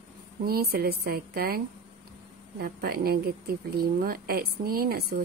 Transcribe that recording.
Ni selesaikan. Dapat negatif 5. X ni nak suruh